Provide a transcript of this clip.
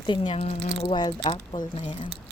Yung wild apple na yan.